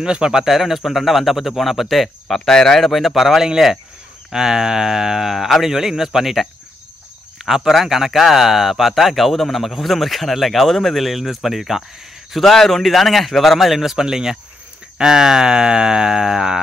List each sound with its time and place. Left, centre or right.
0.0 s speech: right
0.5 s speech: centre
2.9 s speech: centre
7.4 s speech: centre